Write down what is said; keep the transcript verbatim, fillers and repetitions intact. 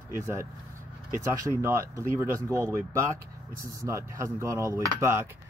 is that it's actually not, the lever doesn't go all the way back. And since it's not, hasn't gone all the way back,